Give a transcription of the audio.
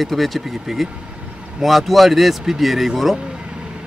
Baito be chipigipigi, mwatwarire espeed ere igoro.